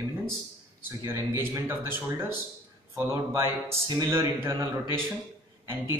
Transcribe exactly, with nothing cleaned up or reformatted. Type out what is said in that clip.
Eminence. So here engagement of the shoulders followed by similar internal rotation, anterior.